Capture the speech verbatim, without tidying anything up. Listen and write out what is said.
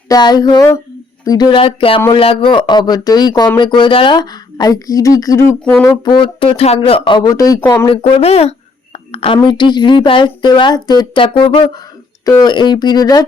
তাই হোক, ভিডিওটা কেমন লাগলো অবশ্যই কমেন্ট করে দাঁড়া। আর কিছু কিছু কোনো প্রশ্ন থাকলে অবশ্যই কমেন্ট করবে, আমি ঠিক রিপ্লাই দেওয়ার চেষ্টা করবো। তো এই ভিডিওটা।